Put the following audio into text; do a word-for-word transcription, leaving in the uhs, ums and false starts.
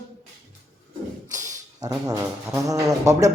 अरे अरे बाबड्या.